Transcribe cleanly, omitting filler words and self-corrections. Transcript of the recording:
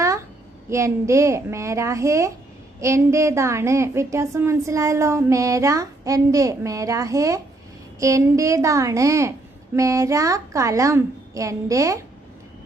എന്റെ, മേരാ ഹേ എന്റേതാണ്. വ്യത്യാസം മനസ്സിലായല്ലോ? മേര എന്റെ, മേരാ ഹേ എന്റേതാണ്. മേരാ കലം എന്റെ.